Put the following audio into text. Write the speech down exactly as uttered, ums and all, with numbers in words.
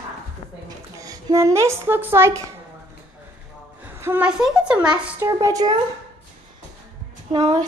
And then this looks like, um, I think it's a master bedroom. No,